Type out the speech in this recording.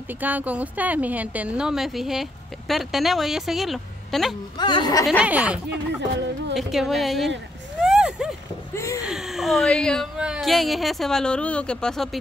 Platicando con ustedes, mi gente, no me fijé. Pero tenés, voy a seguirlo. ¿Tenés? ¿Tenés? Es que voy allí. Oiga, ma. ¿Quién es ese valorudo que pasó?